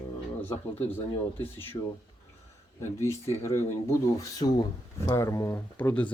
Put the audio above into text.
Заплатив за нього 1200 гривень. Буду всю ферму.